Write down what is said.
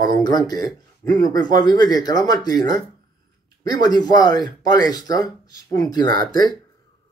Un granché, giusto per farvi vedere che la mattina, prima di fare palestra, spuntinate.